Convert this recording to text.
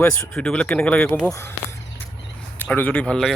ভিডিঅ'বিলাক কেনেকৈ লাগে ক'ব, আৰু যদি ভাল লাগে।